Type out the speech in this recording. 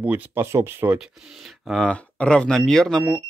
Будет способствовать равномерному